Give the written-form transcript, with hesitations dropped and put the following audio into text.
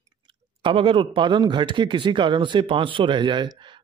अब अगर उत्पादन घट के किसी कारण से 500 रह जाए।